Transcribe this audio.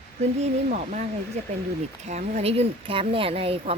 พื้นที่นี้เหมาะมากเลยที่จะเป็น unit camp คราวนี้ unit camp เนี่ยในความ